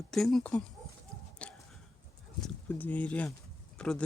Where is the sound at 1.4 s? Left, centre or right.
Centre.